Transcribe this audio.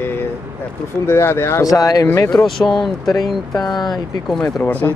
Profundidad de agua. O sea, en metros son 30 y pico metros, ¿verdad? Sí,